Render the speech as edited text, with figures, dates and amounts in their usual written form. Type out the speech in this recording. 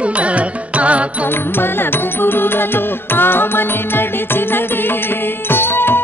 ఆ కొమ్మల గుబురులలో ఆమని నడిచినది.